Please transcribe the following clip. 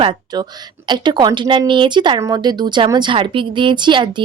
পাত্র। একটা কন্টেনার নিয়েছি, তার মধ্যে 2 চামচ হারপিক দিয়েছি আর দিয়ে।